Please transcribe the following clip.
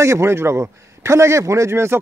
편하게 보내주라고. 편하게 보내주면서.